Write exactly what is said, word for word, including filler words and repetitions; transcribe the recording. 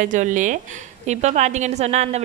சொல்லி. இப்போ பார்த்தீங்கன்னு சொன்னால் அந்த.